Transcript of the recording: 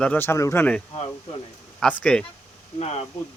দরজার সামনে উঠানে? হ্যাঁ, উঠোনে। আজকে? না, বুধ।